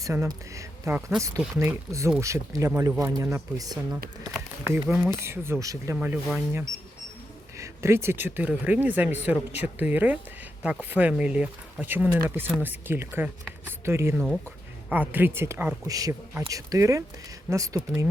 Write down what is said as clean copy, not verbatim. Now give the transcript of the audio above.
Так, наступний зошит для малювання написано. Дивимось, зошит для малювання. 34 гривні замість 44. Так, Family. А чому не написано, скільки сторінок? А, 30 аркушів А4. Наступний.